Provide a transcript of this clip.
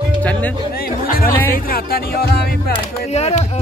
चल। नहीं, मुझे ना सही तरह आता नहीं और। यार।